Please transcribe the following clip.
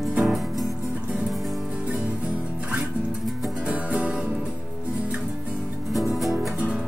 (no speech)